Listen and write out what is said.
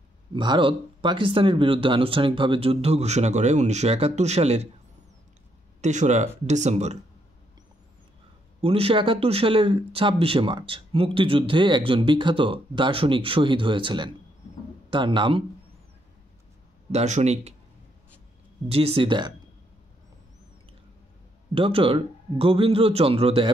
ভারত পাকিস্তানের বিরুদ্ধে আনুষ্ঠানিকভাবে যুদ্ধ ঘোষণা করে 1971 সালের 3রা ডিসেম্বর। 1971 সালের 26শে মার্চ মুক্তিযুদ্ধে একজন বিখ্যাত দার্শনিক শহীদ হয়েছিলেন। তার নাম দার্শনিক GC Deb. Doctor Gobindachandra Deb.